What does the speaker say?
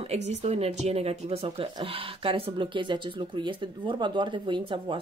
Există o energie negativă sau care să blocheze acest lucru. Este vorba doar de voința voastră.